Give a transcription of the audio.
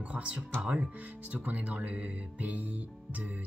Croire sur parole, surtout qu'on est dans le pays de